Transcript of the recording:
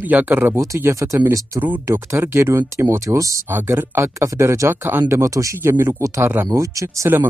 ያቀረቡት የፍትህ ሚኒስትሩ ዶክተር ጌዲዮን ጢሞቴዎስ በሀገር አቀፍ ደረጃ ከ100,000 የሚልቁ ታራሚዎች ስለ